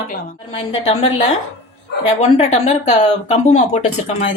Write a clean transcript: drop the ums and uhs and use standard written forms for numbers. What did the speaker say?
பார்க்கலாம். இந்த டம்ளரில் 1.5 டம்ளர் கம்பு மாவு போட்டு வச்சுருக்கேம்மா.